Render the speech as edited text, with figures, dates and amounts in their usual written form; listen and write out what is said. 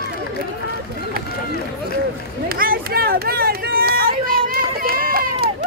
عاش يا مازن. أيوه يا مازن.